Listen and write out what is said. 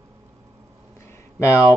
Now,